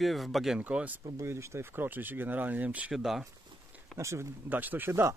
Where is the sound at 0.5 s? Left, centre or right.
Centre.